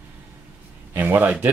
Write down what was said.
And what I did